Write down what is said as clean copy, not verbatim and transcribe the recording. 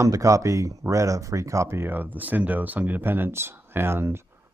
The copy read a free copy of the Sindo, Sunday Independence, and